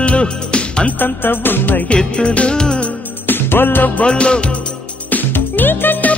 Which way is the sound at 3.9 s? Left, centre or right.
Left.